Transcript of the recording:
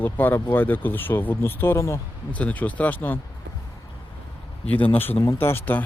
Пара буває деколи, що в одну сторону, ну, це нічого страшного. Їдемо на шиномонтаж та